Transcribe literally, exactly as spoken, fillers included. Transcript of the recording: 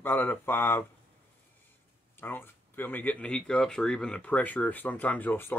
About at a five. I don't feel me getting the hiccups or even the pressure. Sometimes you'll start.